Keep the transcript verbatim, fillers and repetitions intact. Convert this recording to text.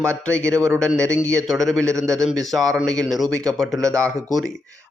மற்ற இருவருடன் நெருங்கிய தொடர்பில் இருந்ததும் விசாரணையில் நிரூபிக்கப்பட்டுள்ளதாக கூறி.